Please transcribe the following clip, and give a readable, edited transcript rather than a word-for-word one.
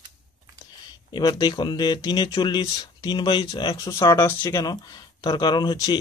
এবার দেখুন যে 3-এর 40, 3/160 আসছে কেন? তার কারণ হচ্ছে।